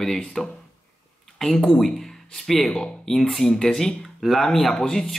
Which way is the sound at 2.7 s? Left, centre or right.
Centre.